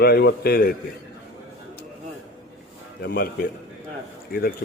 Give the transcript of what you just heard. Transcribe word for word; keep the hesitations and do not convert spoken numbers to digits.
ಐವತ್ತೈದು ಐತಿ M R P. ಇದಕ್ಕೆ.